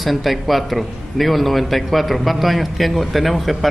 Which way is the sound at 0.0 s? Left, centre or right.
Centre.